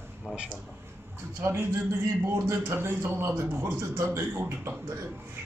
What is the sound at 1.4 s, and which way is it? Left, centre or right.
A man's voice, right.